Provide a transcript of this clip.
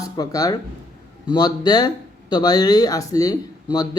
প্রকার: মদ্দে তবাই আসলি, মদ্দে।